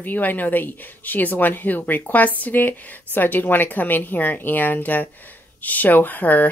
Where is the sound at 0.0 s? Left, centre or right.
Left.